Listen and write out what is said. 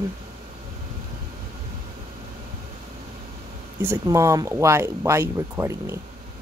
He's like, Mom, why are you recording me?